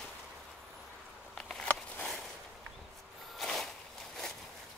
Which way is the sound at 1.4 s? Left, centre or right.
Centre.